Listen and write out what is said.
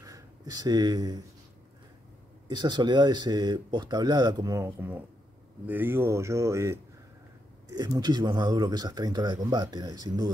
Esa soledad, ese postablada, como le digo yo, es muchísimo más duro que esas 30 horas de combate, sin duda.